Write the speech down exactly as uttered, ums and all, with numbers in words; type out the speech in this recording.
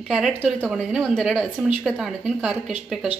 Carrot ತುರಿ ತೊಗೊಂಡಿದ್ದೀನಿ, ಒಂದೆರಡು ಹಸಿಮೆಣ್ಸಿನ್ಕಾಯಿ ತೊಗೊಂಡಿದ್ದೀನಿ, ಖಾರಕ್ಕೆ ಎಷ್ಟು ಬೇಕಷ್ಟು.